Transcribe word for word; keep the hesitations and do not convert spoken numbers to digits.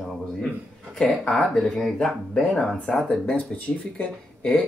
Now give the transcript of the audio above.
Così, Mm. che ha delle finalità ben avanzate, ben specifiche e